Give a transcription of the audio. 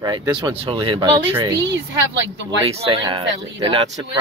Right? This one's totally hidden by the tree. At least these have like the white lines that lead up to it.